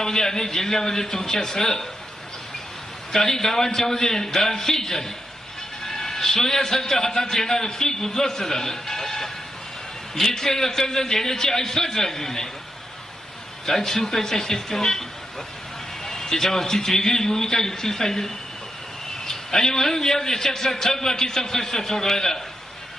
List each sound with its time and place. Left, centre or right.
0.0 s a man's voice: centre
3.1 s a man's voice: centre
13.7 s a man's voice: centre
16.0 s a man's voice: centre